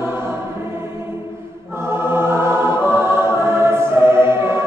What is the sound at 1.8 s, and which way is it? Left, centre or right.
Choir, right.